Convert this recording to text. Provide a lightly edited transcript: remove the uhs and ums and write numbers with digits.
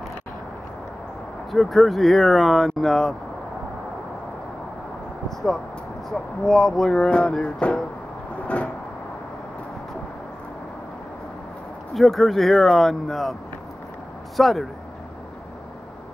Joe Kersey here on, stop wobbling around here, Joe. Joe Kersey here on Saturday.